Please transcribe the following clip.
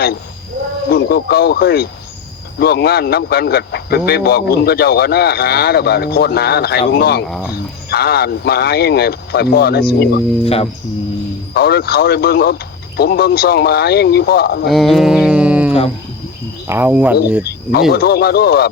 รุ่นเก่าๆเคยร่วมงานนำกันก็ไปบอกบุญกับเจ้ากันนะหาแล้วบาดโคตรหาให้ลูกน้อง หามหาเฮงไงไฟพ่อในสู ครับ เขาเลยเบิ่งเอาผมเบิ่งซ่องมหาเฮงอยู่พ่อ ครับ เอางวดนี้ เอาเบอร์โทรมาด้วยว่า